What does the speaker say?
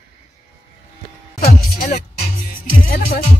Hello. Hello.